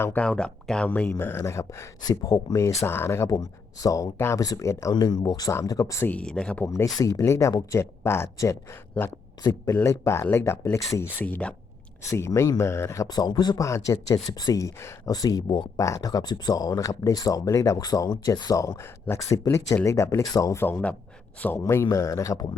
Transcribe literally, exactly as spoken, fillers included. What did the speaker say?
เก้า ดับ เก้า ไม่มานะครับ สิบหก เมษายนนะครับผม สอง เก้าเป็น สิบเอ็ด เอาหนึ่งบวกสามเท่ากับสี่นะครับผมได้ สี่ เป็นเลขดับบวกเจ็ด แปด เจ็ด หลัก สิบ เป็นเลข แปด เลขดับเป็นเลข สี่ สี่ ดับ สี่ ไม่มานะครับสองพฤษภาเจ็ด เจ็ด สิบสี่ เอาสี่บวกแปดเท่ากับ สิบสองนะครับได้ สอง เป็นเลขดับบวกสอง เจ็ด สอง หลัก สิบ เป็นเลข เจ็ด เลขดับเป็นเลข สอง สอง ดับ สอง ไม่มานะครับผม